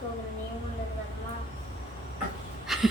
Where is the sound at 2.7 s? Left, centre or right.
Centre.